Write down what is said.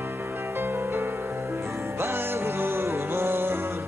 No bairro do amor.